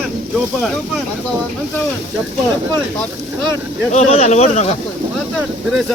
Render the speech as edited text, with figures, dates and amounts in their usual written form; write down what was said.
54, 55, 56, 60, 61, 63.